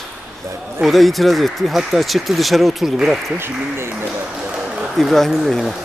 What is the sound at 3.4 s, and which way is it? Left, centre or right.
Speech, right.